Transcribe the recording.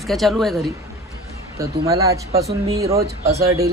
काय चालू आहे घरी. तर तुम्हाला आजपासून मी रोज असं डेली.